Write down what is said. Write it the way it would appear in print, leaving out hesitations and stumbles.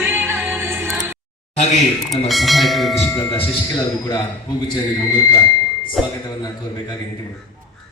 ಹಾಗೆ ನಮ್ಮ ಸಹಾಯಕ ನಿರ್ದೇಶಕರಾದ ಶಶಿಕಲಾ ಅವರು ಕೂಡ ಹೂಗುಚ್ಛ ನೀಡುವ ಮೂಲಕ ಸ್ವಾಗತವನ್ನ ಕೋರಬೇಕಾಗಿ ವಿನಂತಿ.